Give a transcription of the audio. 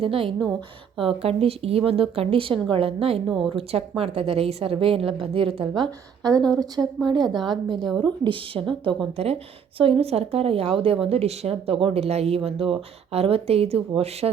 ಇದನ್ನು ಇನ್ನೂ ಈ ಒಂದು ಕಂಡೀಷನ್ಗಳನ್ನು ಇನ್ನೂ ಅವರು ಚೆಕ್ ಮಾಡ್ತಾ ಇದ್ದಾರೆ. ಈ ಸರ್ವೆ ಎಲ್ಲ ಬಂದಿರುತ್ತಲ್ವ, ಅದನ್ನು ಅವರು ಚೆಕ್ ಮಾಡಿ ಅದಾದಮೇಲೆ ಅವರು ಡಿಸಿಷನ್ನ ತೊಗೊತಾರೆ. ಸೊ ಇನ್ನು ಸರ್ಕಾರ ಯಾವುದೇ ಒಂದು ಡಿಸಿಷನ್ ತೊಗೊಂಡಿಲ್ಲ ಈ ಒಂದು 65 ವರ್ಷ.